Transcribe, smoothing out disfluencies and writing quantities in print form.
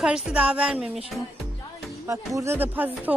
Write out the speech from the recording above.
Yukarısı daha vermemiş mi? Bak burada da pazı.